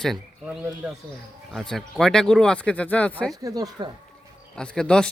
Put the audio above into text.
আলহামদুলিল্লাহ আছে ভালো। আচ্ছা, কয়টা গরু আজকে চাচা আছে? আজকে 10টা। আজকে 10।